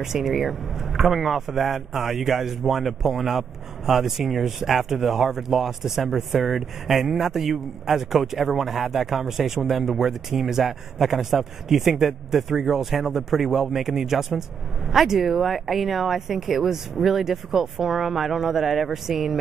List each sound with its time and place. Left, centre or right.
0.0 s speech: centre